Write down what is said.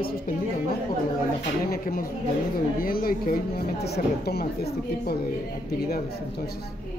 Suspendido, ¿no? Por la pandemia que hemos venido viviendo y que hoy nuevamente se retoma este tipo de actividades. Entonces.